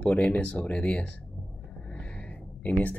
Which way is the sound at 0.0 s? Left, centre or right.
Centre.